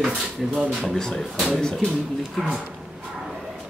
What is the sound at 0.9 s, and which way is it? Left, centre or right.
Speech, centre.